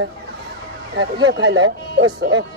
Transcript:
右开龙22。